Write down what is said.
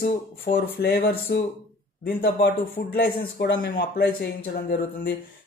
4 flavours, దీంతోపాటు food licence కూడా మేము అప్లై చేయించడం జరుగుతుంది.